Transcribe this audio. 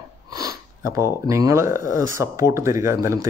അപ്പോൾ നിങ്ങൾ സപ്പോർട്ട് തരിക എന്തായാലും.